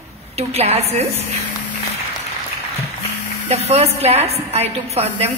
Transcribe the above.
Two classes. The first class I took for them.